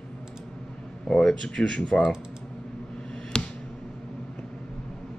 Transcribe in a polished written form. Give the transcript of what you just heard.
or execution file.